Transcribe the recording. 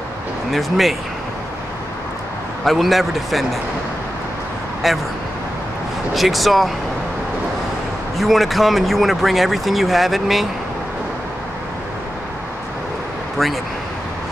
And there's me. I will never defend them. Ever. Jigsaw, you want to come and you want to bring everything you have at me? Bring it.